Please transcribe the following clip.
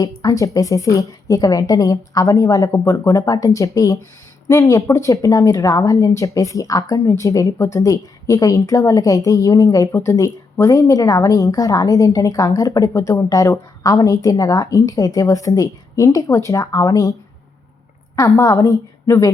అని చెప్పేసేసి ఇక వెంటనే అవని వాళ్ళకు గుణపాఠం చెప్పి, నేను ఎప్పుడు చెప్పినా మీరు రావాలి అని చెప్పేసి అక్కడి నుంచి వెళ్ళిపోతుంది. ఇక ఇంట్లో వాళ్ళకి అయితే ఈవినింగ్ అయిపోతుంది. ఉదయం వెళ్ళిన అవని ఇంకా రాలేదేంటని కంగారు పడిపోతూ ఉంటారు. అవని తిన్నగా ఇంటికైతే వస్తుంది. ఇంటికి వచ్చిన అవని, అమ్మ అవని, నువ్వు.